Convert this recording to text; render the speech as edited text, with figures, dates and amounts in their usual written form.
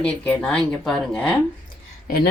பண்ணியிருக்கேன்னா இங்கே பாருங்கள் என்ன.